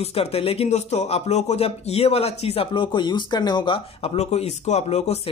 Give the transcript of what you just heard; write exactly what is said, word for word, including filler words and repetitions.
Use करते हैं। लेकिन दोस्तों आप लोगों को जब ये वाला चीज आप लोगों को यूज करने होगा, आप लोगों को इसको आप लोगों को।